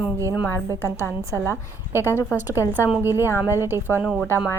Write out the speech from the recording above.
ನಮಗೇನು ಮಾಡಬೇಕಂತ ಅನಿಸಲ್ಲ. ಯಾಕಂದರೆ ಫಸ್ಟು ಕೆಲಸ ಮುಗೀಲಿ, ಆಮೇಲೆ ಟಿಫನು ಊಟ.